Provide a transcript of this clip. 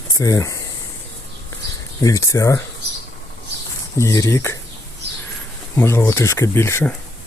Це вівця, її рік, можливо, трішки більше.